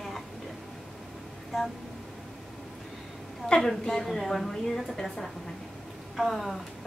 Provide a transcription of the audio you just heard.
ดำ แต่ดนตรีของกวนโฮยี่ก็จะเป็นลักษณะประมาณเนี้ย เออ